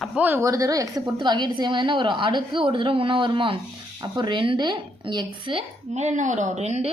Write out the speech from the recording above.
அப்போது ஒரு தடவை எக்ஸை பொறுத்து வகையீடு செய்யும்போது என்ன வரும்? அடுக்கு ஒரு தடவை முன்னே வருமா? அப்போ ரெண்டு எக்ஸு மேலே என்ன வரும்? ரெண்டு.